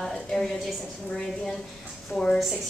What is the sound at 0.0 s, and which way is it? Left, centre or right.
Speech, centre.